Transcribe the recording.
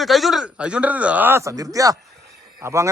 കൈ ചൂണ്ടരുത്, കൈ ചൂണ്ടരുത്. ആ സതീർത്ഥ്യ. അപ്പൊ അങ്ങനെ.